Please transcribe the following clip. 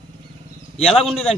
ఎలాగుండేదంటే.